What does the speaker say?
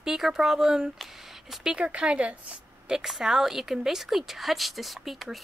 Speaker problem. The speaker kind of sticks out. You can basically touch the speaker.